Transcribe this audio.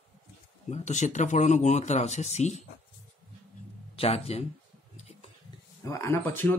તો ક્ષેત્રફળોનો ગુણોત્તર આવશે C 4:1. હવે આના પછીનો.